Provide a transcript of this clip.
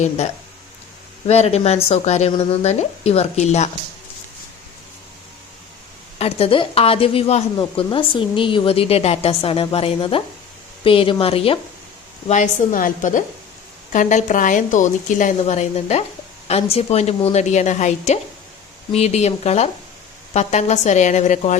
ഉണ്ട്. വേറെ ഡിമാൻഡ്സോ കാര്യങ്ങളൊന്നും തന്നെ ഇവർക്കില്ല. അടുത്തത് ആദ്യ വിവാഹം നോക്കുന്ന സുന്നി യുവതിയുടെ ഡാറ്റാസാണ് പറയുന്നത്. പേര് മറിയം, വയസ്സ് 40, കണ്ടാൽ പ്രായം തോന്നിക്കില്ല എന്ന് പറയുന്നുണ്ട്. 5.3 അടിയാണ് height, medium colour, 10ാം class വരെയാണ് ഇവരെ.